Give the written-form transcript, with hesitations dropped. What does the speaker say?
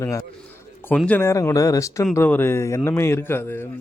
கொஞ்ச நேரம் கூட ரெஸ்ட்டுன்ற ஒரு எண்ணமே இருக்காது.